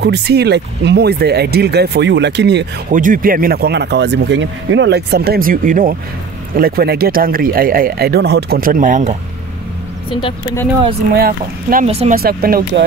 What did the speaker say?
Could see like Mo is the ideal guy for you, lakini hujui pia mimi nakuanga na kawazimu kengine. Like sometimes like when I get angry, I don't know how to control my anger. Si nitakupenda ni wazimu yako. Na amesema sitakupenda ukiwa.